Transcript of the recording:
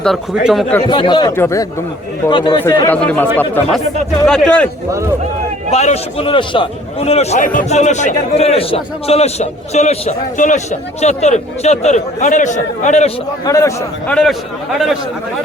তার খুবই চমৎকার কিছু মাছ বিক্রি হবে, একদম বড় বড় সাইজের কাজলি মাছ, পাবদা মাছ। 1200, 1500, 1500, 1600, 1600, 1600, 1600, 1600, 17, 17, 1800, 1800, 1800, 1800, 1800।